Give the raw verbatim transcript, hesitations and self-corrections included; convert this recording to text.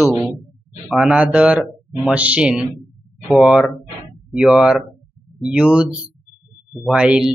To another machine for your use while.